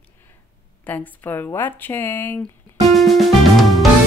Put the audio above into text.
Thanks for watching.